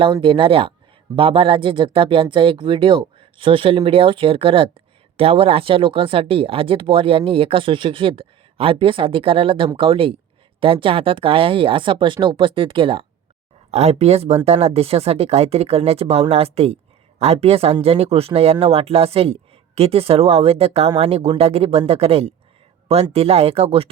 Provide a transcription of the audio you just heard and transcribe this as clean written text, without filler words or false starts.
लावून देणाऱ्या बाबा राजे जगताप यांचा एक व्हिडिओ सोशल मीडियावर शेअर करत त्यावर अशा लोकांसाठी अजित पवार यांनी एका सुशिक्षित IPS अधिकाऱ्याला धमकावले, त्यांच्या हातात काय आहे असा प्रश्न उपस्थित केला. IPS बनताना देशासाठी काहीतरी करण्याची भावना असते. IPS Anjani Krishna यांना वाटलं असेल की ती सर्व अवैध काम आणि गुंडागिरी बंद करेल, पण तिला एका गोष्टी.